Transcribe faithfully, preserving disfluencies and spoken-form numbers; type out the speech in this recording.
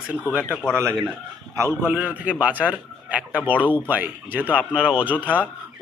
খুব একটা করা লাগে না। ফাউল কলেরা থেকে বাঁচার একটা বড় উপায়, যেহেতু আপনারা অযথা।